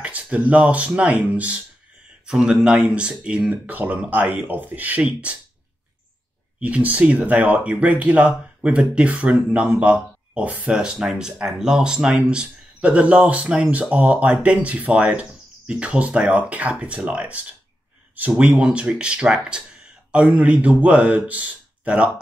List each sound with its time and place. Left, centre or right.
0.0 s speech: centre
6.6 s speech: centre
18.4 s speech: centre